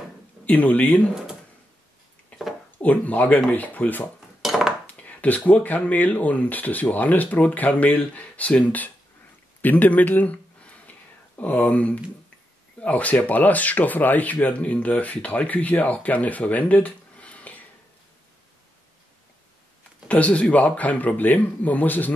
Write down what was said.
Inulin und Magermilchpulver. Das Guarkernmehl und das Johannisbrotkernmehl sind Bindemittel, auch sehr ballaststoffreich, werden in der Vitalküche auch gerne verwendet. Das ist überhaupt kein Problem. Man muss es